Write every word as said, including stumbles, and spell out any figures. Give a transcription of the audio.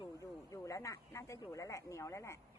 อยู่อยู่อยู่แล้วนะน่าจะอยู่แล้วแหละเหนียวแล้วแหละ